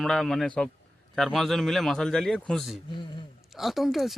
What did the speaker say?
আমরা মানে সব 4-5 জন মিলে মশাল জ্বালিয়ে খুঁজছি। আতঙ্কে আছে।